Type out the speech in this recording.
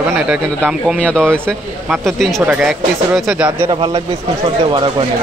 এটার কিন্তু দাম কমিয়ে দেওয়া হয়েছে, মাত্র 300 টাকা এক পিস রয়েছে। যার যেটা ভালো লাগবে স্ক্রিনশট দিয়ে অর্ডার করে নেবেন।